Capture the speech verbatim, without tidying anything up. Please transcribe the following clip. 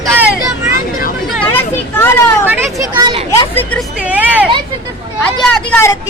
கடைசி காலம், கடைசி காலம். இயேசு கிறிஸ்து இயேசு கிறிஸ்து அதிக அதிகாரத்தில்.